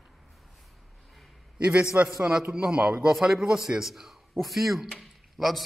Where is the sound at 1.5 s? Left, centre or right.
Right.